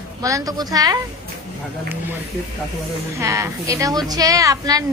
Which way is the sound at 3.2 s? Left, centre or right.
Centre.